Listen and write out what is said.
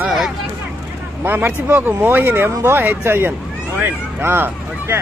మా మర్చిపోకు, మోహిన్, MOHIN. Mohin. Okay.